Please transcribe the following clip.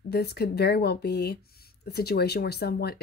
This could very well be a situation where someone